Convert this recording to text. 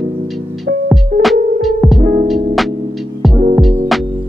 (no speech)